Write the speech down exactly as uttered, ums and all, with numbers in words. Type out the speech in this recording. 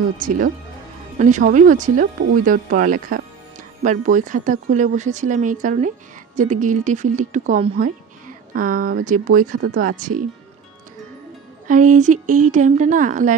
হচ্ছিল, মানে সবই হচ্ছিল উইদাউট পড়ালেখা। বাট বই খাতা খুলে বসেছিলাম এই কারণে যাতে গিলটি ফিলটি একটু কম হয়, যে বই খাতা তো আছেই। আর এই যে এই টাইমটা না।